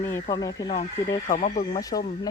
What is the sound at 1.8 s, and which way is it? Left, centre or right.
Speech, centre.